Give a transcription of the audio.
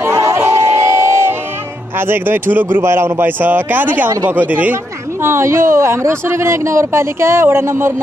आज एकदमै ठुलो ग्रुप भएर आउनुभएछ, कहाँदेखि आउनुभएको दिदी? यो हाम्रो सूर्यविनायक नगरपालिका वडा नम्बर।